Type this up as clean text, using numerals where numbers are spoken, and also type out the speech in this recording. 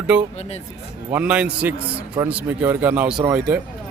196. Friends, మీకు ఎవరికైనా అవసరం అయితే.